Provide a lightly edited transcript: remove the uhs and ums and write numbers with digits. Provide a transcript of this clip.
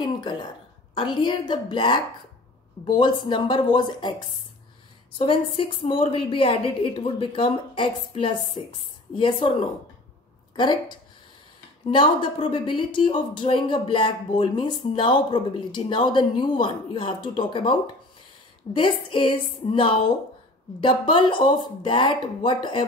In color. Earlier the black ball's number was x. So when 6 more will be added, it would become x plus 6. Yes or no? Correct? Now the probability of drawing a black ball means now probability, now the new one you have to talk about. This is now double of that whatever.